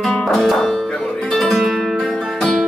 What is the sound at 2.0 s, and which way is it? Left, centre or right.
Music, centre.